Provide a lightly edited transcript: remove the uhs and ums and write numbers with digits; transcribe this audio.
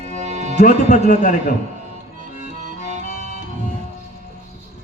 జ్యోతి ప్రజ్వల కార్యక్రమం.